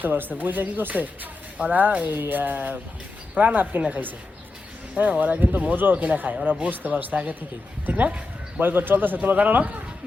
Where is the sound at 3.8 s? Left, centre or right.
Right.